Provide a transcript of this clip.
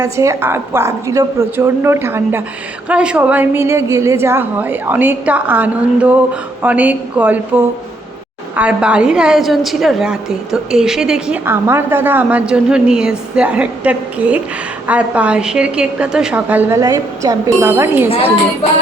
গেছে আর লাগছিল প্রচণ্ড ঠান্ডা, কারণ সবাই মিলে গেলে যা হয়, অনেকটা আনন্দ, অনেক গল্প। আর বাড়ির আয়োজন ছিল রাতে। তো এসে দেখি আমার দাদা আমার জন্য নিয়ে এসছে আর একটা কেক, আর পাশের কেকটা তো সকালবেলায় চ্যাম্পের বাবা নিয়ে এসেছিল।